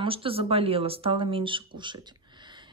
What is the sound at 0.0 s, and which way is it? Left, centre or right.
Speech, centre.